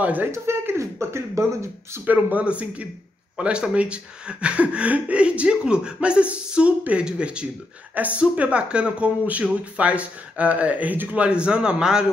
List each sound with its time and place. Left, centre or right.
0.0 s speech: right
0.3 s speech: right
2.1 s speech: right
11.2 s speech: right